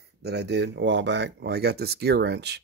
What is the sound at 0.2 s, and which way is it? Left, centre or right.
Speech, right.